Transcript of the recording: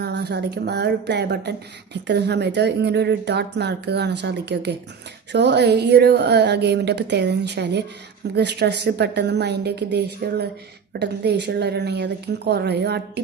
കാണാൻ സാധിക്കും. ആ ഒരു പ്ലേ ബട്ടൺ നിൽക്കുന്ന സമയത്ത് ഇങ്ങനെ ഒരു ഡോട്ട് മാർക്ക് കാണാൻ സാധിക്കും. ഓക്കെ, സോ ഈ ഒരു ഗെയിമിന്റെ പ്രത്യേകത എന്ന് വെച്ചാൽ നമുക്ക് സ്ട്രെസ്സ് പെട്ടെന്ന് മൈൻഡൊക്കെ പെട്ടെന്ന് ദേഷ്യമുള്ളവരാണെങ്കിൽ അതൊക്കെ കുറയും.